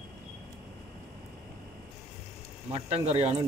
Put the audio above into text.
Mutton കറിയാണ്.